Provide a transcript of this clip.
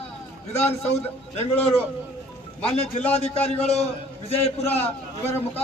ವಿಧಾನಸೌಧ, ಬೆಂಗಳೂರು, ಮಾನ್ಯ ಜಿಲ್ಲಾಧಿಕಾರಿಗಳು ವಿಜಯಪುರ ಇವರ ಮುಖ.